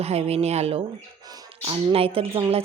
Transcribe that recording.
हायवेने आलो आणि नाहीतर जंगलात.